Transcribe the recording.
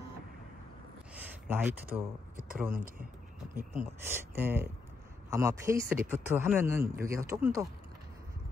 라이트도 이렇게 들어오는 게 너무 이쁜 것 같아요. 근데 아마 페이스리프트 하면은 여기가 조금 더.